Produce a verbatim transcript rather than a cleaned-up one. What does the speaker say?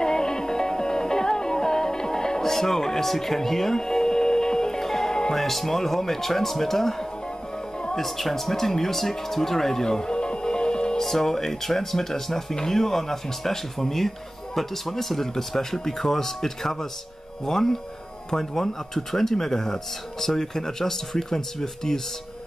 So, as you can hear, my small homemade transmitter is transmitting music to the radio. So a transmitter is nothing new or nothing special for me, but this one is a little bit special because it covers one point one up to twenty megahertz. So you can adjust the frequency with these.